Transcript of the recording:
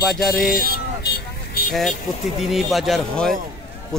বাজারে প্রতিদিনই বাজার হয়।